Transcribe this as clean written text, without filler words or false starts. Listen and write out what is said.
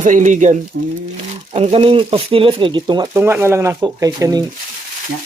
Sa Iligan. Ang kaning pastillas kay gitunga-tunga na lang nako kay kaning.